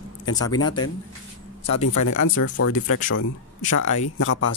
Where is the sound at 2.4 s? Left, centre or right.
Left.